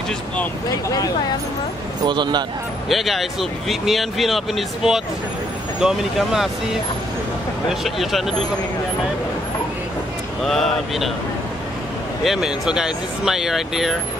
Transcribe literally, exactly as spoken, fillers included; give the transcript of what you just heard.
Just um, keep an eye on. It was on that. Yeah, guys, so v me and Vina up in this spot. Dominica Massive. You're, you're trying to do something here, man? Ah, uh, Vina. Yeah, man. So, guys, this is my ear right there.